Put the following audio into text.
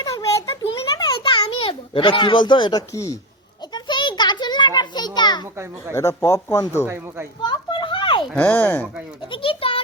থাকবে, এটা তুমি নেবে, এটা আমি নেবো। এটা কি বলতো, এটা কি? এটা সেই গাছের লাগার সেইটা। এটা পপকর্ন তো। পপকর্ন হয়? হ্যাঁ। এটা কি?